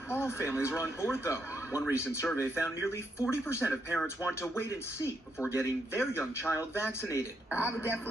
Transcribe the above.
All families are on board, though. One recent survey found nearly 40% of parents want to wait and see before getting their young child vaccinated. I would definitely.